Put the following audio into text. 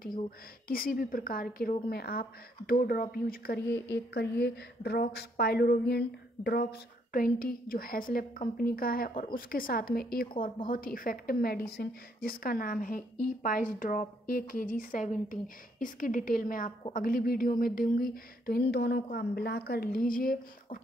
हो, किसी भी प्रकार के रोग में आप 2 ड्रॉप यूज करिए। एक करिए ड्रॉक्स पाइलोरोवियन ड्रॉप्स 20 जो हैसलेब कंपनी का है, और उसके साथ में एक और बहुत ही इफ़ेक्टिव मेडिसिन जिसका नाम है ई पाइस ड्रॉप AKG 17। इसकी डिटेल मैं आपको अगली वीडियो में दूंगी। तो इन दोनों को आप मिलाकर लीजिए और।